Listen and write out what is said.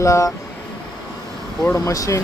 Ford machine.